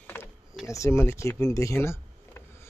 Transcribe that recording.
यहाँ चाहिँ मैले केही पनि देखेन।